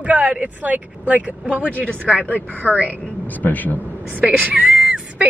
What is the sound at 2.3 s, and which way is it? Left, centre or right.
Speech, right.